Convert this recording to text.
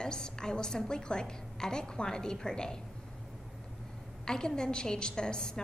I will simply click Edit Quantity Per Day. I can then change this.